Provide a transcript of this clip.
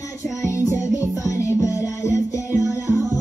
Trying to be funny, but I left it all at home.